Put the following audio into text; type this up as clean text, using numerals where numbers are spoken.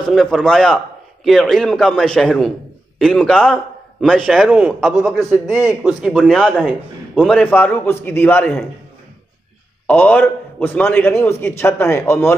ने फरमाया कि इल्म का मैं शहर हूँ, इल्म का मैं शहर हूँ। अबू बकर सिद्दीक उसकी बुनियाद हैं, उमर फ़ारूक उसकी दीवारें हैं और उस्मान गनी उसकी छत हैं और।